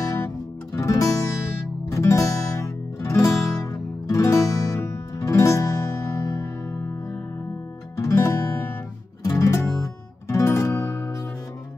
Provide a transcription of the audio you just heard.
(no speech)